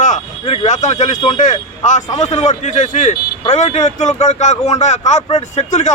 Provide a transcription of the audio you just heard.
వీరికి వేతనం చెల్లిస్తూ ఉంటే ఆ సంస్థను కూడా తీసేసి ప్రైవేటు వ్యక్తులకు కూడా కాకుండా కార్పొరేట్ శక్తులుగా.